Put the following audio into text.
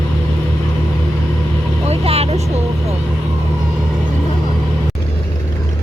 ওইটা আরো ছোট।